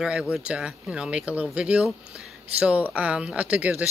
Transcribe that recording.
I would, you know, make a little video. So I have to give the